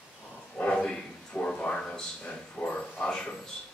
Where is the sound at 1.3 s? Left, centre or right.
Left.